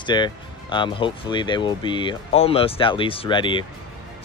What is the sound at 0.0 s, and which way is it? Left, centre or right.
Speech, centre.